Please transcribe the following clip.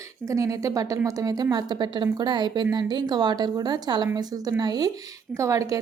ఇంకా నేనైతే బట్టలు మొత్తం అయితే మడత పెట్టడం కూడా అయిపోయిందండి. ఇంకా వాటర్ కూడా చాలా మెసులుతున్నాయి. ఇంకా వాడికి.